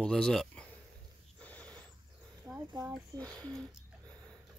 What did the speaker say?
Pull those up. Bye-bye, fishy.